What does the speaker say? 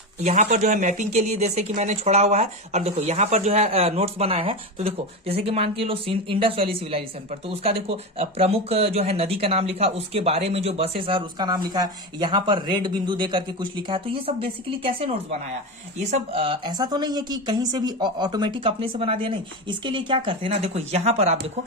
यहाँ पर जो है मैपिंग के लिए जैसे कि मैंने छोड़ा हुआ है, और देखो यहाँ पर जो है नोट्स बनाया है। तो देखो जैसे कि मान के लो Indus valley civilisation पर, तो उसका देखो प्रमुख जो है नदी का नाम लिखा, उसके बारे में जो बसे शहर उसका नाम लिखा है, यहाँ पर रेड बिंदु दे करके कुछ लिखा है। तो ये सब बेसिकली कैसे नोट्स बनाया, ये सब ऐसा तो नहीं है कि कहीं से भी ऑटोमेटिक अपने से बना दिया, नहीं। इसके लिए क्या करते हैं ना, देखो यहाँ पर आप देखो।